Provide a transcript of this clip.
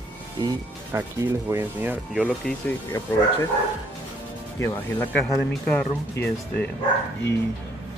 Y aquí les voy a enseñar. Yo lo que hice, que aproveché que bajé la caja de mi carro y.